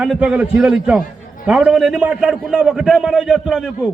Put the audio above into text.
నాణ్యత గల చీరలు ఇచ్చాం. కాబట్టి మనం ఎన్ని మాట్లాడుకున్నా ఒకటే మనవి చేస్తున్నా మీకు.